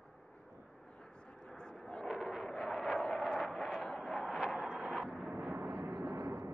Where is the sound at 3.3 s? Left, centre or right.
Centre.